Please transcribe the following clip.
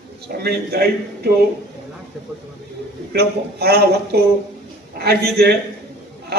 ಸ್ವಾಮಿ, ದಯವಿಟ್ಟು, ವಿಳಂಬ ಬಹಳ ಹೊತ್ತು ಆಗಿದೆ.